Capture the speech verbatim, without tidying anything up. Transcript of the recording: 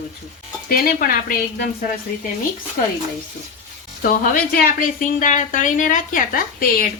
છું. તેને પણ આપણે એકદમ સરસ રીતે મિક્સ કરી લઈશું. તો હવે જે આપણે સિંગદાણા તળીને રાખ્યા હતા તે એડ.